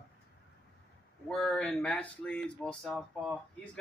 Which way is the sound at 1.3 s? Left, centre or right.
Centre.